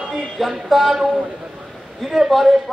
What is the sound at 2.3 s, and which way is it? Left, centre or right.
Speech, centre.